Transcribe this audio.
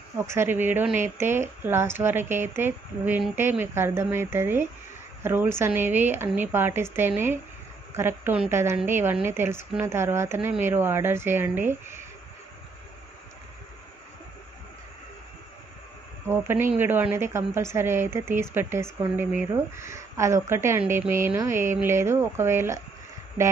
ఒకసారి వీడియోని అయితే లాస్ట్ వరకు అయితే వింటే మీకు అర్థమవుతుంది. రూల్స్ అనేవి అన్నీ పాటిస్తేనే కరెక్ట్ ఉంటుందండి. ఇవన్నీ తెలుసుకున్న తర్వాతనే మీరు ఆర్డర్ చేయండి. ఓపెనింగ్ వీడియో అనేది కంపల్సరీ అయితే తీసి పెట్టేసుకోండి మీరు. అదొక్కటే అండి మెయిన్, ఏం లేదు. ఒకవేళ.